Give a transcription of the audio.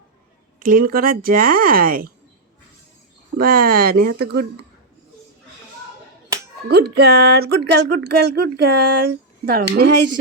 Clean করা যায়। বা নেহা তো good, good girl, good girl, good girl, good girl. দাঁড়াও মা। Neha is.